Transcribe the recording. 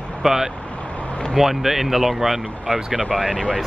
But one that in the long run I was going to buy anyway.